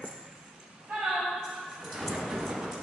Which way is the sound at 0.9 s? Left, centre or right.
Centre.